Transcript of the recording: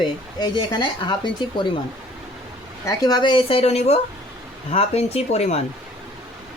এই যে এখানে হাফ ইঞ্চি পরিমাণ। একইভাবে এই সাইডও নিব হাফ ইঞ্চি পরিমাণ।